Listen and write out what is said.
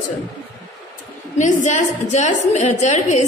Miss Jervis.